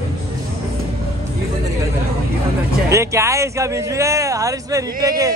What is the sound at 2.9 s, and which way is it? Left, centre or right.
Speech, centre.